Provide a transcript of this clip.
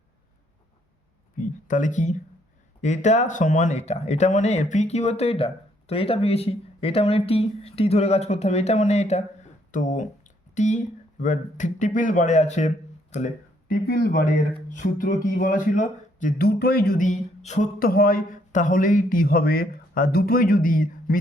P. তাহলে কি এটা সমান এটা, এটা মানে পি কি হতো এটা, তো এটা পেয়েছি। এটা মানে টি, টি ধরে কাজ করতে হবে, এটা মানে এটা। তো টি এবার ট্রিপল বারে আছে, তাহলে ট্রিপল বারের সূত্র কি বলা ছিল যে দুটোই যদি সত্য হয় তাহলেই টি হবে, আর দুটোই যদি